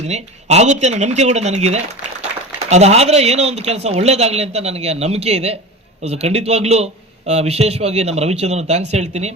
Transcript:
ಆಗುತ್ತೆ ಅನ್ನೋ ನಂಬಿಕೆ ಕೂಡ ನನಗಿದೆ. ಅದಾದರೆ ಏನೋ ಒಂದು ಕೆಲಸ ಒಳ್ಳೇದಾಗಲಿ ಅಂತ ನನಗೆ ನಂಬಿಕೆ ಇದೆ. ಅದು ಖಂಡಿತವಾಗ್ಲೂ ವಿಶೇಷವಾಗಿ ನಮ್ಮ ರವಿಚಂದ್ರನ್ thanks ಹೇಳ್ತೀನಿ.